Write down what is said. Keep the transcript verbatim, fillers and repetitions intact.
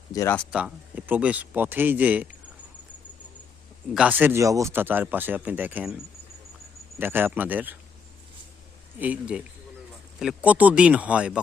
যে রাস্তা, এই প্রবেশ পথেই যে গাছের যে অবস্থা চারপাশে আপনি দেখেন, দেখায় আপনাদের এই যে, তাহলে কতদিন হয় বা।